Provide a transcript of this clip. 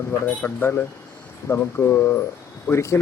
എന്ന് പറഞ്ഞാൽ കണ്ടാൽ നമുക്ക് ഒരിക്കലും.